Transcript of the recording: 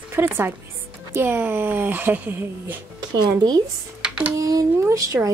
Put it sideways. Yay! Candies and moisturizer.